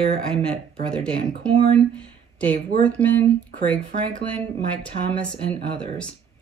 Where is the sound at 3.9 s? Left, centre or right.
Right.